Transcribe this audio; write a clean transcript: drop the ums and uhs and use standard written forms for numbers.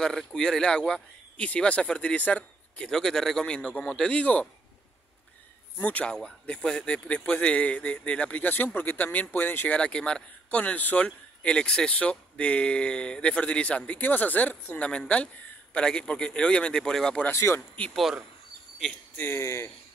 Cuidar el agua, y si vas a fertilizar, que es lo que te recomiendo, como te digo, mucha agua después de la aplicación, porque también pueden llegar a quemar con el sol el exceso de fertilizante. ¿Y qué vas a hacer? Fundamental, para que, porque obviamente por evaporación y por